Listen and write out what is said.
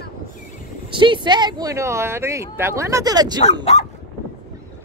Ci seguono, dritta, guardate laggiù.